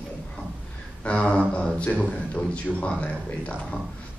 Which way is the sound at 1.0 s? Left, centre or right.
Left.